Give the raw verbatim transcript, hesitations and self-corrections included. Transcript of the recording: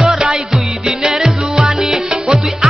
রাই দুই দিনের জুয়ানি। ও তুই।